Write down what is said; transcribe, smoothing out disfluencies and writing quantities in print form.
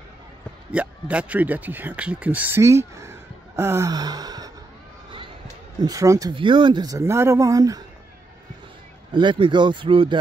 Yeah, that tree that you actually can see in front of you, and there's another one. And let me go through